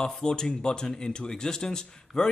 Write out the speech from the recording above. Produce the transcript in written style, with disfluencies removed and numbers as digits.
floating button into existence. Very